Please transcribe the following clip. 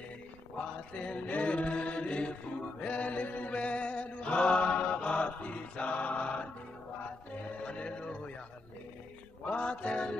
Lewatleng le lefubedu ha ba fihla lewatleng. Haleluya, lewatleng.